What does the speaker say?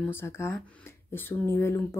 Vemos acá es un nivel un poco.